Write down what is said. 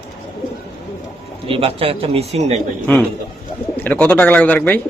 এই বাচ্চা কাচ্চা মিসিং নাই ভাই। এটা কত টাকা লাগবে তারেক ভাই?